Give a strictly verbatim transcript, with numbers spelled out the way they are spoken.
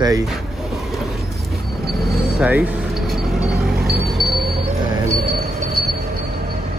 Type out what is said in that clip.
Stay safe and.